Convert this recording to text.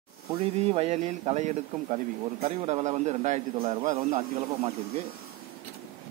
புழுதி வயலில் களை எடுக்கும் கருவி. ஒரு கருவியோட விலை வந்து 2900 ரூபாய். அதில் வந்து 5 கலப்பை மாட்டிருக்கு.